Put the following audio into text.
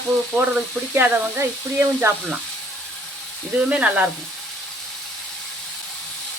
போடுறதுக்கு பிடிக்காதவங்க இப்படியேவும் சாப்பிட்லாம். இதுவுமே நல்லாயிருக்கும்.